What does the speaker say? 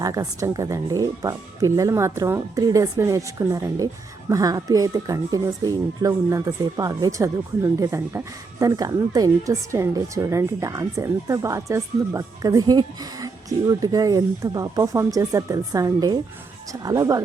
కష్టం కదండి. పిల్లలు మాత్రం 3 డేస్లో నేర్చుకున్నారండి. మా హ్యాపీ అయితే కంటిన్యూస్గా ఇంట్లో ఉన్నంతసేపు అవే చదువుకుని ఉండేదంట. దానికి అంత ఇంట్రెస్ట్ అండి. చూడండి డాన్స్ ఎంత బాగా చేస్తుందో, బక్కది క్యూట్గా ఎంత బాగా పర్ఫామ్ చేస్తారు తెలుసా అండి. చాలా బాగా.